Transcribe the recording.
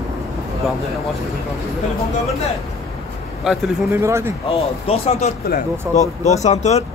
Telefon nomeri ne? Ay, telefon nomeri ayting. Ava, 94 bilan. 94 bilan. 94.